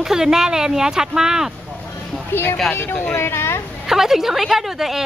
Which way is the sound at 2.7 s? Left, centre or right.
Left.